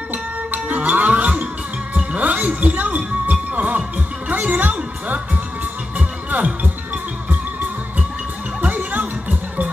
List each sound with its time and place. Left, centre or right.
0.1 s music: right
8.6 s music: right